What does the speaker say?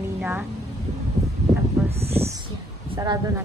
Kanina. Tapos, sarado na.